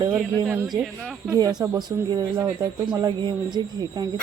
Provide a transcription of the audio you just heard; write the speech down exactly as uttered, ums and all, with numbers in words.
घे म्हणजे घे असा बसून गेलेला होता तो. मला घे म्हणजे घे, कारण की.